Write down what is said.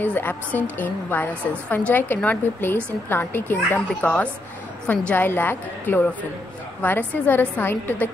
Is absent in viruses. Fungi cannot be placed in Plantae kingdom because fungi lack chlorophyll. Viruses are assigned to the